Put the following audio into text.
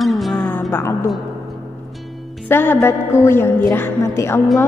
Amma ba'du. Sahabatku yang dirahmati Allah.